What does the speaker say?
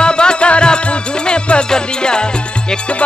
बाबा तारा पूजू मैं पगलिया। एक।